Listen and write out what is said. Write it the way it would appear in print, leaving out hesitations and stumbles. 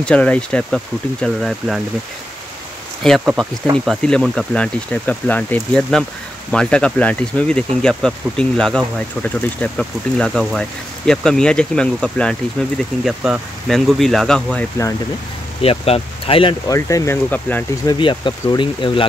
चल रहा है, इस टाइप का फ्रूटिंग चल रहा है प्लांट में। ये आपका पाकिस्तानी पाती लेमन का प्लांट, इस टाइप का प्लांट है। वियतनाम माल्टा का प्लांट, इसमें भी देखेंगे आपका फ्रूटिंग लगा हुआ है, छोटा छोटा इस टाइप का फ्रूटिंग लगा हुआ है। ये आपका मियाजाकी मैंगो का प्लांट है, इसमें भी देखेंगे आपका मैंगो भी लगा हुआ है प्लांट में। ये आपका Thailand all time mango का प्लांट है, इसमें भी आपका फ्लोरिंग।